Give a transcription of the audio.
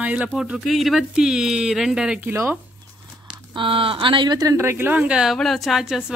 இதில் போட்டிருக்கு 22.5 கிலோ. ஆனால் 22.5 கிலோ அங்கே எவ்வளோ சார்ஜஸ்?